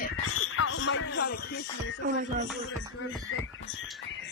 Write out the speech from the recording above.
Somebody try to kiss me. Oh my God.